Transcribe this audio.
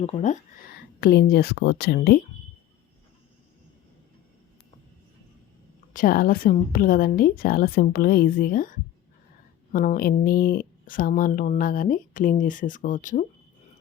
కూడా క్లీన్ చేసుకోవచ్చండి. చాలా సింపుల్ కదండి, చాలా సింపుల్గా ఈజీగా మనం ఎన్ని సామాన్లు ఉన్నా కానీ క్లీన్ చేసేసుకోవచ్చు.